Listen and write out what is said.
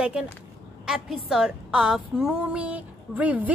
Second episode of Mumii Review.